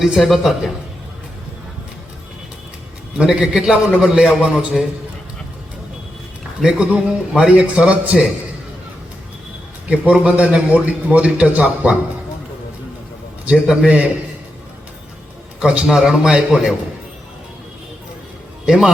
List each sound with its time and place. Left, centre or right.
0.0 s speech: centre
3.2 s a man's voice: centre
6.6 s a man's voice: centre
10.1 s a man's voice: centre
13.4 s a man's voice: centre
15.6 s a man's voice: centre
18.6 s a man's voice: centre